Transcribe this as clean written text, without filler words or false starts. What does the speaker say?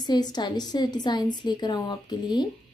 से स्टाइलिश से डिज़ाइंस लेकर आऊँ आपके लिए।